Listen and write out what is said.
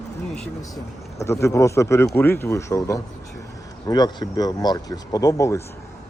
Не, еще не все. Это ты просто перекурить вийшов, да? Ну, як тобі марки, сподобались?